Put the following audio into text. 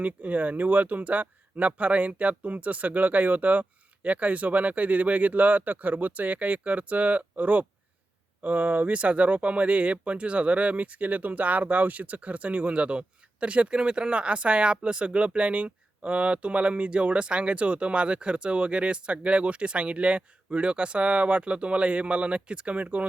निव्वळ तुमचा नफा राहील, त्यात तुमचं सगळं काही होतं. एका हिशोबानं कधी बघितलं तर खरबूजचं एका एकरचं रोप 20,000 रोपामध्ये हे 25,000 मिक्स केले, तुमचा अर्धा औषधचा खर्च निघून जातो. तर शेतकरी मित्रांनो, असं आहे आपलं सगळं प्लॅनिंग. तुम्हाला मी जेवढं सांगायचं होतं, माझं खर्च वगैरे सगळ्या गोष्टी सांगितल्या आहे. व्हिडिओ कसा वाटला तुम्हाला हे मला नक्कीच कमेंट करून.